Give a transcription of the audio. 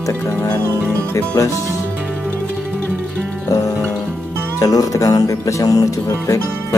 Tegangan V plus, jalur tegangan V plus yang menuju flybag.